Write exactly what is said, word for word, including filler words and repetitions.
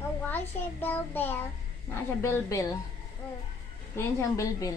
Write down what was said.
Why siya bell bell? Naa siya bell bell. Mm. Pwede siyang bell bell.